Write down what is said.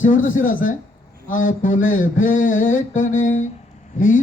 शेवटचा शिर असा आहे, आपुले भेटणे ही.